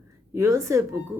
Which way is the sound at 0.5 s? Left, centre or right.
Centre.